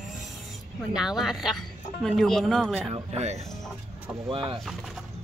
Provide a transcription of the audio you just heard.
มันหนาวมากค่ะ มันอยู่เมืองนอกเลยอะ ใช่ เขาบอกว่า